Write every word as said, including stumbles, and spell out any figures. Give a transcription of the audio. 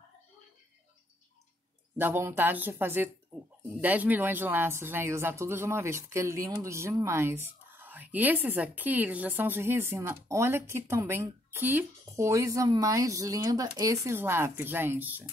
Dá vontade de fazer dez milhões de laços, né? E usar tudo de uma vez, porque é lindo demais. E esses aqui, eles já são de resina. Olha aqui também, que coisa mais linda esses lápis, gente.